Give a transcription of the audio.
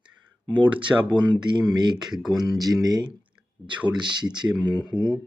মোর্চাবন্দি মেঘ গঞ্জিনে ঝলসিছে মুহু।